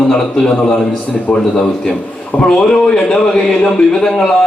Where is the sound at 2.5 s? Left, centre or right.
Centre.